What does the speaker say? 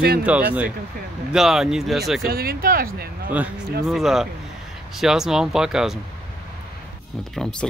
Винтажные. Да, не для секонд. Цены винтажные, но не для Ну да. Сейчас мы вам покажем. Вот прям с.